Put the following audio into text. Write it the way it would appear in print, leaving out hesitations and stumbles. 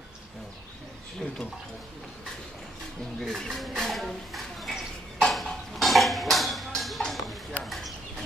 Evo, što je to? English.